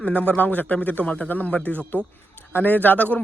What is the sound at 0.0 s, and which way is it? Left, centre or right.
A man's voice, left.